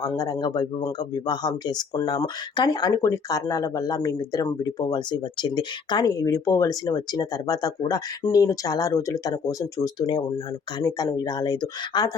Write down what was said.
అంగరంగ వైభవంగా వివాహం చేసుకున్నాము. కానీ అనుకోని కారణాల వల్ల మేమిద్దరం విడిపోవాల్సి వచ్చింది. కానీ విడిపోవలసిన వచ్చిన తర్వాత కూడా నేను చాలా రోజులు తన కోసం చూస్తూనే ఉన్నాను. కానీ తను రాలేదు. ఆ.